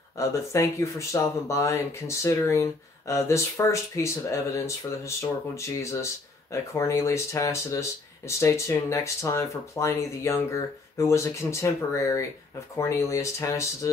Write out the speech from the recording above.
But thank you for stopping by and considering this first piece of evidence for the historical Jesus, Cornelius Tacitus. And stay tuned next time for Pliny the Younger, who was a contemporary of Cornelius Tacitus.